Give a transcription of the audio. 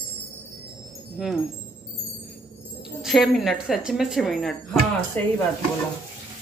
6 minute, सच में 6 minute. हाँ, सही बात बोला।